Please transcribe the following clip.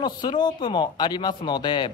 のスロープもありますので、